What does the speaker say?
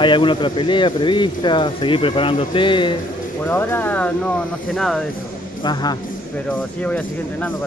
¿Hay alguna otra pelea prevista? ¿Seguir preparándote? Por ahora no sé nada de eso. Ajá. Pero sí voy a seguir entrenando.